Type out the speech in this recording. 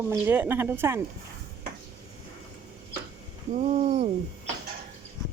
มันเยอะนะคะทุกท่าน